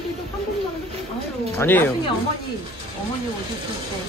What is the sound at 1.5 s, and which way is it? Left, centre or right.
Speech, centre.